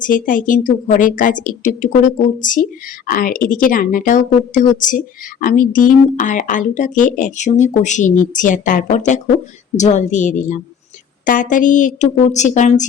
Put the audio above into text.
তাই কিন্তু ঘরের কাজ একটু একটু করে করছি, আর এদিকে রান্নাটাও করতে হচ্ছে। আমি ডিম আর আলুটাকে একসঙ্গে কষিয়ে নিচ্ছি, আর তারপর দেখো জল দিয়ে দিলাম। তাড়াতাড়ি একটু করছি, কারণ।